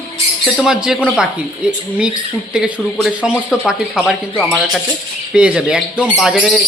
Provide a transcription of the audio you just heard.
সে তোমার যে কোনো পাখির মিক্স ফুড থেকে শুরু করে সমস্ত পাখির খাবার কিন্তু আমার কাছে পেয়ে যাবে। একদম বাজারে।